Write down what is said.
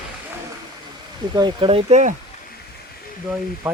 ఇక ఇక్కడైతే ఈ.